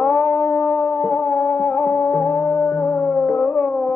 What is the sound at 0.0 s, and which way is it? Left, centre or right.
Music, left.